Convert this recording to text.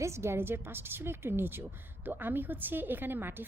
গ্যারেজের পাশটা ছিল একটু নিচু। তো আমি হচ্ছে এখানে মাটি।